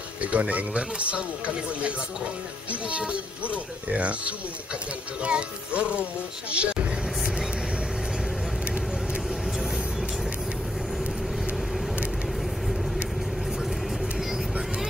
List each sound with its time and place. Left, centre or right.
0.2 s a man's voice: right
5.2 s music: right
6.5 s vehicle: right